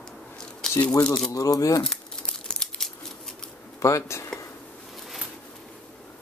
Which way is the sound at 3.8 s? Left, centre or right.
Left.